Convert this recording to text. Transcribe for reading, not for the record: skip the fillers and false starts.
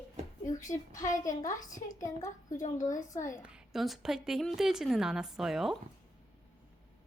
68개인가 7개인가 그 정도 했어요. 연습할 때 힘들지는 않았어요?